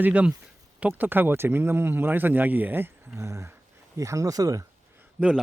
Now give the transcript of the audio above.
지금 독특하고 재밌는 문화유산 이야기에 이 항로석을 넣으려고.